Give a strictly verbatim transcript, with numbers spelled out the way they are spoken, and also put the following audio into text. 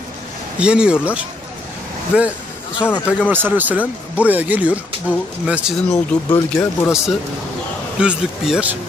Yeniyorlar. Ve sonra Peygamber sallallahu aleyhi ve sellem buraya geliyor. Bu mescidin olduğu bölge, burası düzlük bir yer.